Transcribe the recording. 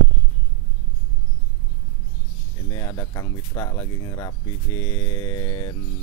Ini ada Kang Mitra lagi ngerapihin.